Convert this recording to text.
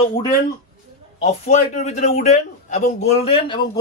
Wooden, of হোয়াইটের ভিতরে wooden এবং গোল্ডেন এবং।